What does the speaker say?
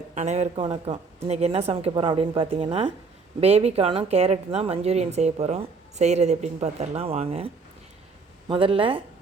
அனைவருக்கும் வணக்கம். இன்றைக்கி என்ன சமைக்க போகிறோம் அப்படின்னு பார்த்தீங்கன்னா, பேபிகார்னும் கேரட் தான் மஞ்சூரியன் செய்ய போகிறோம். செய்கிறது எப்படின்னு பார்த்துடலாம் வாங்க. முதல்ல